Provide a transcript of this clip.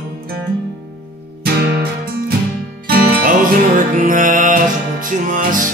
I was unrecognizable to myself.